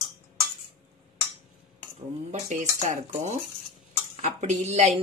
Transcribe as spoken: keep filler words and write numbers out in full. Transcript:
ரொம்ப டேஸ்டாக இருக்கும். அப்படி இல்லை.